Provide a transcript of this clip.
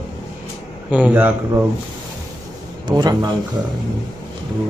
Yak rok pura nangkha.